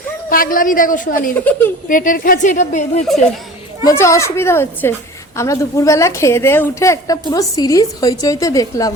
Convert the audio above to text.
পাগলামি দেখো সুহানির, পেটের কাছে এটা বেঁধেছে, বলছে অসুবিধা হচ্ছে। আমরা দুপুরবেলা খেয়ে দিয়ে উঠে একটা পুরো সিরিজ হইচইতে দেখলাম।